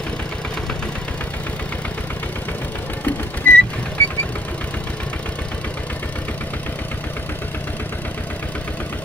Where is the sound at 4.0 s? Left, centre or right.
Left.